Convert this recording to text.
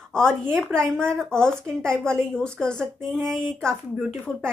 और ये primer all skin type वाले यूज़ कर सकते हैं। ये काफ़ी ब्यूटीफुल।